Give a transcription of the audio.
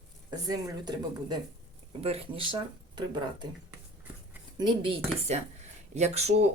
Землю треба буде верхній шар прибрати. Не бійтеся, якщо